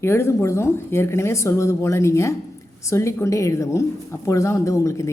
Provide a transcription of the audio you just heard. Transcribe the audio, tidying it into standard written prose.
எழுதும் பொழுதும் ஏற்கனவே சொல்வது போல் நீங்கள் சொல்லிக்கொண்டே எழுதவும். அப்பொழுது தான் வந்து உங்களுக்கு இந்த